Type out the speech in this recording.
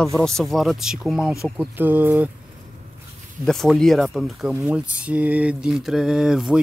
Vreau să vă arăt și cum am făcut defolierea, pentru că mulți dintre voi